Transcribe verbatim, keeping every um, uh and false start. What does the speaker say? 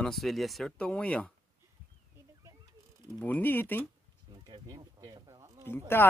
Dona Sueli acertou um aí, ó. Bonito, hein? Não quer vir, Pintado.